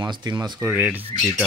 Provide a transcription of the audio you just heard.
মাস 3 মাস করে রেস্ট দিতে।